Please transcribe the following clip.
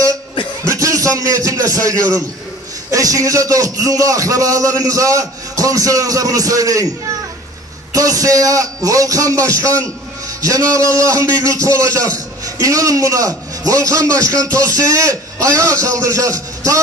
Bütün samimiyetimle söylüyorum. Eşinize, dostunuza, akrabalarınıza, komşularınıza bunu söyleyin. Tosya'ya Volkan Başkan Cenab-ı Allah'ın bir lütfu olacak. İnanın buna. Volkan Başkan Tosya'yı ayağa kaldıracak.